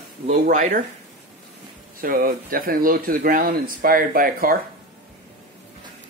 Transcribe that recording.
Lowrider. So definitely low to the ground, inspired by a car.